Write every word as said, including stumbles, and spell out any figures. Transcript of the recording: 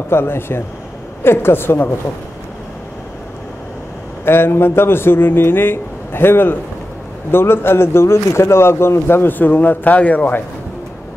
Alla insheen cid kasto noqoto man daba surunini hebel dowlad alle dowladdii ka dhawaaqdoona daba suruna taageero hay.